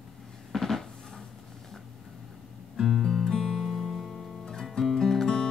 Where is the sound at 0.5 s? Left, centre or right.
Centre.